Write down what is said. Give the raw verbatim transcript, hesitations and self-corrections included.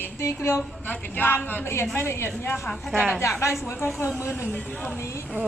ตีเกลียวงานละเอียดไม่ละเอียดเนี่ยค่ะ ถ้าจะอยากได้สวยก็คือมือหนึ่งที่คนนี้